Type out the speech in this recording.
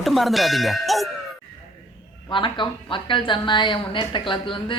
மட்டும் மறந்துடாதீங்க. வணக்கம். மக்கள் ஜனநாயக முன்னேற்ற கழகத்துலேருந்து.